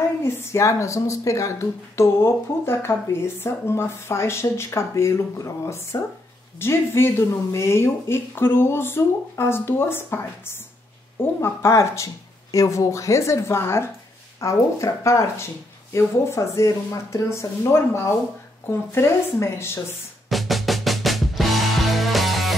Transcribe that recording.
Para iniciar, nós vamos pegar do topo da cabeça uma faixa de cabelo grossa, divido no meio e cruzo as duas partes. Uma parte eu vou reservar, a outra parte eu vou fazer uma trança normal com 3 mechas.